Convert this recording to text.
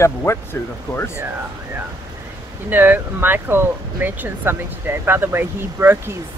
Have a wetsuit, of course. Yeah. You know, Michael mentioned something today. By the way, he broke his